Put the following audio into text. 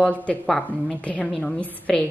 Volte qua mentre cammino mi sfrego.